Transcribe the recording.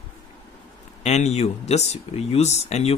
Nu, just use nu.